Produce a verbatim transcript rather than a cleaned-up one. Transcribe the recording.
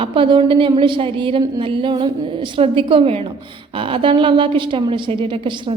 അപ്പോൾ അതുകൊണ്ട് തന്നെ നമ്മൾ ശരീരം നല്ലോണം ശ്രദ്ധിക്കുകയും വേണം. അതാണല്ലോ അള്ളാഹ്ക്ക് ഇഷ്ടം, നമ്മൾ ശരീരമൊക്കെ ശ്രദ്ധ.